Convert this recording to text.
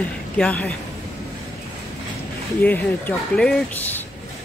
क्या है ये है चॉकलेट्स।